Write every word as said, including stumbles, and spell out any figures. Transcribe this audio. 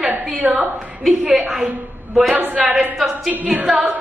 Divertido, dije, ay, voy a usar estos chiquitos.